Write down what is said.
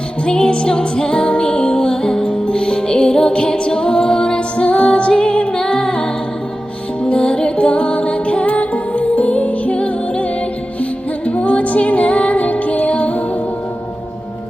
Please don't tell me why 이렇게 돌아서지 마. 나를 떠나가는 이유를 난 묻진 않을게요.